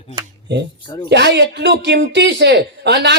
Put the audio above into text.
હે? કે આ એટલું કિંમતી છે અને આ.